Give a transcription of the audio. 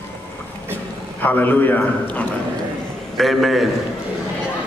Hallelujah. Amen.